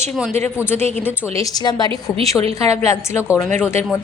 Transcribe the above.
মন্দিরে পুজো দিয়ে কিন্তু চলে এসেছিলাম বাড়ি। খুবই শরীর খারাপ লাগছিল গরমের রোদের মধ্যে।